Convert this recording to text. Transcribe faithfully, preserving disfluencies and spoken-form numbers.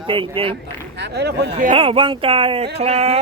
เก่งเก่ง เอ้ยแล้วคนเชียร์ อ้าววังกายครับ.